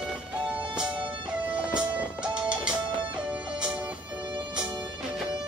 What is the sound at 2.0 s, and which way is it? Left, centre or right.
Music, centre.